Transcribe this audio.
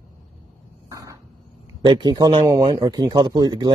Babe, can you call 911 or can you call the police?